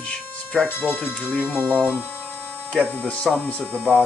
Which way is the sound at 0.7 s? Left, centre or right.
Left.